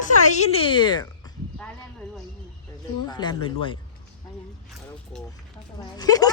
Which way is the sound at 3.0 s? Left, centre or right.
Centre.